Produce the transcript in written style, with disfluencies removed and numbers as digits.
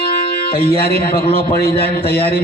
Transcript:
તૈયારી પગલો પડી જાય, તૈયારી.